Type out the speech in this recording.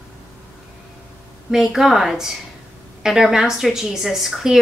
May God and our Master Jesus clear